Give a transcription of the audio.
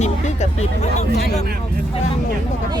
นี่คือกระพริบ ฝั่งนู้นบ่กระพริบ